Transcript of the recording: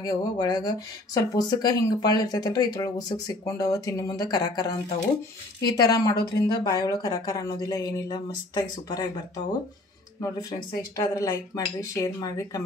ಆಗ್ಯಾವು. ಒಳಗೆ ಸ್ವಲ್ಪ ಉಸುಕ ಹಿಂಗೆ ಪಳ್ಳ ಇರ್ತೈತಲ್ರಿ, ಇದ್ರೊಳಗೆ ಉಸುಕ್ ಸಿಕ್ಕೊಂಡವು ತಿನ್ನು ಮುಂದೆ ಕರಕರ ಅಂತಾವು. ಈ ಥರ ಮಾಡೋದ್ರಿಂದ ಬಾಯೊಳಗೆ ಕರಕರ ಅನ್ನೋದಿಲ್ಲ, ಏನಿಲ್ಲ, ಮಸ್ತಾಗಿ ಸೂಪರಾಗಿ ಬರ್ತಾವು ನೋಡಿರಿ ಫ್ರೆಂಡ್ಸ್. ಇಷ್ಟ ಆದ್ರೆ ಲೈಕ್ ಮಾಡಿರಿ, ಶೇರ್ ಮಾಡಿರಿ, ಕಮೆಂಟ್.